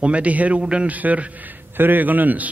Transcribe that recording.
Och med de här orden för ögonen.